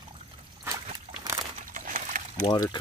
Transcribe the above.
Water.